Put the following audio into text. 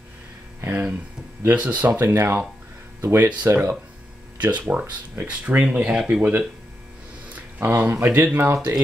And this is something now, the way it's set up, just works. Extremely happy with it. I did mount the